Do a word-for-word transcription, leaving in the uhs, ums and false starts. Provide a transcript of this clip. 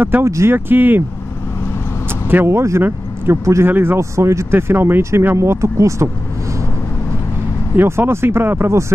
Até o dia que, que é hoje, né? Que eu pude realizar o sonho de ter finalmente minha moto custom. E eu falo assim pra, pra você.